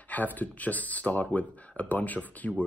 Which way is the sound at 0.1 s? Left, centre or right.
Left.